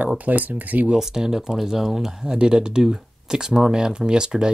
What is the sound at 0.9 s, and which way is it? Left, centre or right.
Speech, centre.